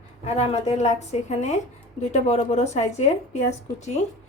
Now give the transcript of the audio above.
আর আমাদের লাগছে এখানে দুইটা বড় বড় সাইজের পেঁয়াজ কুচি।